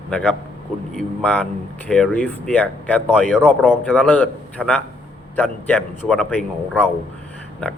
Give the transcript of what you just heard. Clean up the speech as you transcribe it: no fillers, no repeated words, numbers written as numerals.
นะครับ คุณอิมานเคริฟเนี่ยแกต่อยรอบรองชนะเลิศ ชนะ จันแจ่มสุวรรณเพ็งของเรา นะ